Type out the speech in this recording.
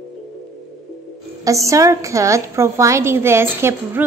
A circuit providing the escape route.